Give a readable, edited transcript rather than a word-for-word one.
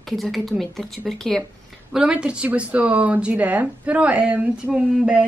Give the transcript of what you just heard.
Che giacchetto metterci, perché volevo metterci questo gilet, però è tipo un beige.